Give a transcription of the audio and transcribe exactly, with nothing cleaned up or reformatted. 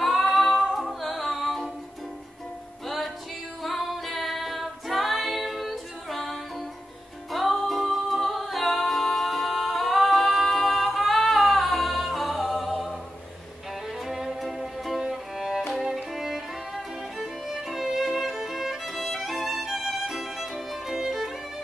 All along, but you won't have time to run. Oh, Lord.